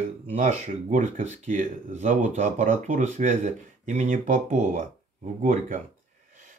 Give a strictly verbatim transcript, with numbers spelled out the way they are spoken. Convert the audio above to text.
Наш Горьковский завод аппаратуры связи имени Попова в Горьком.